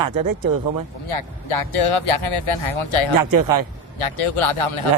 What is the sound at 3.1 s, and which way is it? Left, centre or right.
Speech, right.